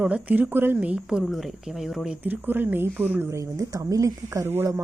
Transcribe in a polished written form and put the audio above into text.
இவரோட திருக்குறள் மெய்ப்பொருளுரை, ஓகேவா? இவருடைய திருக்குறள் மெய்ப்பொருளுரை வந்து தமிழுக்கு கருவூலமாக.